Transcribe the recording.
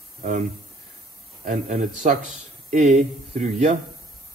And it sucks air through here.